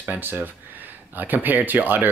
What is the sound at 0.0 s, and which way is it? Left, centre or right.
Speech, right.